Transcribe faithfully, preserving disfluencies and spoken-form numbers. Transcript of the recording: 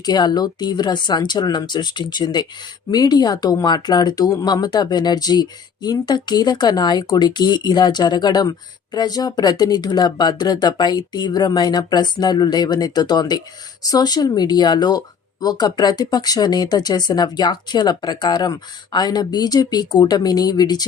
రాజకీయాల్లో తీవ్ర సంచలనం సృష్టించింది. మీడియాతో మాట్లాడుతూ మమతా బెనర్జీ ఇంత కీలక నాయకుడికి ఇలా జరగడం ప్రజాప్రతినిధుల భద్రతపై తీవ్రమైన ప్రశ్నలు లేవనెత్తుతోంది. సోషల్ మీడియాలో ఒక ప్రతిపక్ష నేత చేసిన వ్యాఖ్యల ప్రకారం ఆయన బీజేపీ కూటమిని విడిచే.